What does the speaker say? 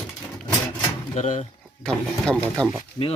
आता जरा. थांबा, थांबा, थांबा. मी.